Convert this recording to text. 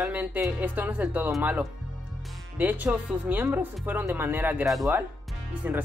Realmente esto no es del todo malo. De hecho, sus miembros se fueron de manera gradual y sin